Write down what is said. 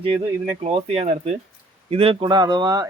ചെയ്ത് ഇതിനെ ക്ലോസ് ചെയ്യാൻ നേരത്ത് ഇതിൽ കൂടെ അഥവാ